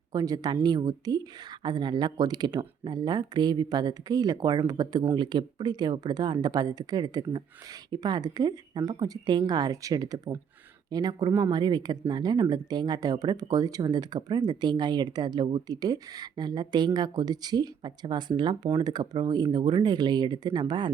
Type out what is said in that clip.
கொஞ்சம் தண்ணியை ஊற்றி அது நல்லா கொதிக்கட்டும். நல்லா கிரேவி பதத்துக்கு இல்லை குழம்பு பதத்துக்கு உங்களுக்கு எப்படி தேவைப்படுதோ அந்த பதத்துக்கு எடுத்துக்கங்க. இப்போ அதுக்கு நம்ம கொஞ்சம் தேங்காய் அரைச்சி எடுத்துப்போம். ஏன்னா குருமா மாதிரி வைக்கிறதுனால நம்மளுக்கு தேங்காய் தேவைப்படும். இப்போ கொதித்து வந்ததுக்கப்புறம் இந்த தேங்காயை எடுத்து அதில் ஊற்றிட்டு நல்லா தேங்காய் கொதித்து பச்சை வாசனைலாம் போனதுக்கப்புறம் இந்த உருண்டைகளை எடுத்து நம்ம.